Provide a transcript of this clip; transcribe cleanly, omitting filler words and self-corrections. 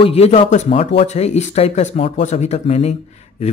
तो ये जो आपका स्मार्ट वॉच है, इस टाइप का स्मार्ट वॉच अभी तक मैंने